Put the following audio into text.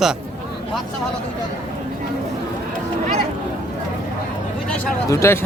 বাচ্চা ভালো দুইটাই। দুটাই।